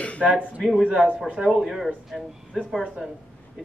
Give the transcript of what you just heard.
that's been with us for several years, and this person,